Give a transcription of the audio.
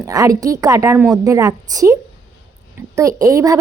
আর কি কাটার মধ্যে রাখছি। তো এইভাবে।